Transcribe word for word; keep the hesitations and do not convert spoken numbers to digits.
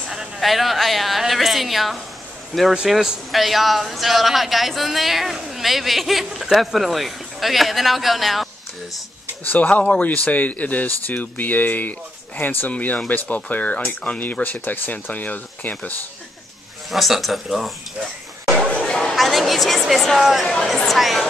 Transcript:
I don't know. I don't. I, uh, I've never seen y'all. Never seen us? Are y'all? Is there a lot of hot guys in there? Maybe. Definitely. Okay, then I'll go now. It is. So how hard would you say it is to be a handsome young baseball player on, on the University of Texas San Antonio's campus? That's not tough at all. I think U T S baseball is tight.